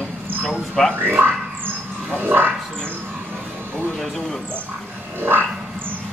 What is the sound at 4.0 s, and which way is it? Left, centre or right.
Speech, centre.